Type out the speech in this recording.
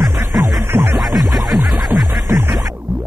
(no speech)